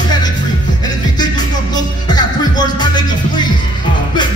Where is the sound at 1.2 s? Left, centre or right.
Centre.